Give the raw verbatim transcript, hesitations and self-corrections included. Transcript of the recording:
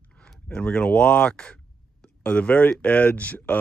And we're gonna walk at the very edge of